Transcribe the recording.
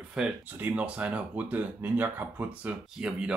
Gefällt. Zudem noch seine rote Ninja-Kapuze. Hier wieder.